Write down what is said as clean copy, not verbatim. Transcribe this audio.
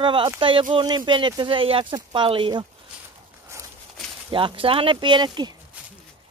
Ottaa joku niin pieni, että se ei jaksa paljon. Jaksaahan ne pienetkin.